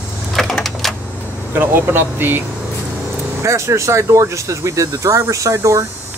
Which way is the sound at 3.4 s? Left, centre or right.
Right.